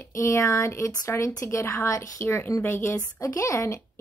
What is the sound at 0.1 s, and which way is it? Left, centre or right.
A woman's voice, left.